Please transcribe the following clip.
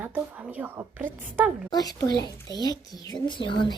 Радо вам його представлю. Ось погляньте, який він з нього.